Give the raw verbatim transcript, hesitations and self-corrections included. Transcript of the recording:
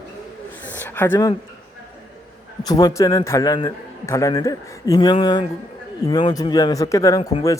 하지만 두 번째는 달랐, 달랐는데 임용을, 임용을 준비하면서 깨달은 공부의.